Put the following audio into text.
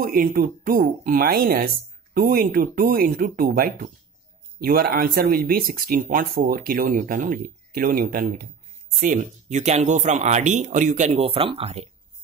Into 2 minus 2 into 2 into 2 by 2. Your answer will be 16.4 kilonewton only, kilonewton meter. Same, you can go from RD or you can go from RA.